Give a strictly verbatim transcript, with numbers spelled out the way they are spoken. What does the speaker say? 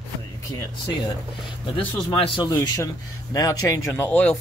So you can't see it. But this was my solution. Now changing the oil.